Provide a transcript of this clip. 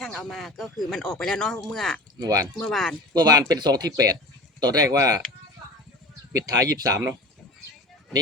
ช่างเอามาก็คือมันออกไปแล้วเนาะเมื่อ เมื่อวาน เมื่อวาน เมื่อวานเป็นซองที่8ตอนแรกว่า ปิดท้าย23เนาะ